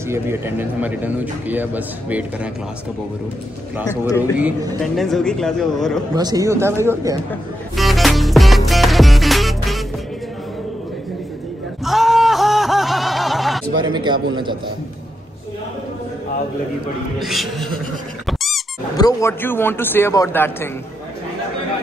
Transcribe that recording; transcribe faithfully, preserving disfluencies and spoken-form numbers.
ये अभी अटेंडेंस हमारी डन हो चुकी है, बस वेट कर रहे हैं क्लास कब ओवर हो। क्लास ओवर होगी, अटेंडेंस होगी, क्लास का ओवर हो, बस यही होता है भाई, और क्या है। इस बारे में क्या बोलना चाहता है? आग लगी पड़ी है। Bro, what you want to say about that thing?